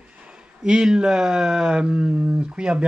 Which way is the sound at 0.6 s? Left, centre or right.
Centre.